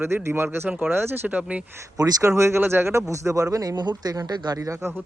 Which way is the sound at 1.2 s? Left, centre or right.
Right.